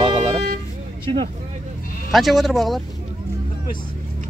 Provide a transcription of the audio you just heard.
Бағалары? Чина. Қанша отыр бағалар? 45.